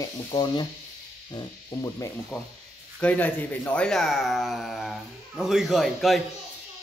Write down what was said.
Một con nhé. Đấy, có một mẹ một con. Cây này thì phải nói là nó hơi gầy cây.